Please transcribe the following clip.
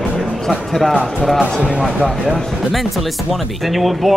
It's like ta-da, ta-da, something like that, yeah? The Mentalist wannabe. Then you were born.